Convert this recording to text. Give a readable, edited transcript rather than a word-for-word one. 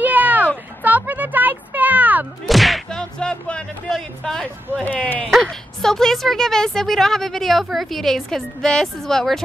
You. It's all for the Dykes fam. Hit that thumbs up button a million times, please. So please forgive us if we don't have a video for a few days, because this is what we're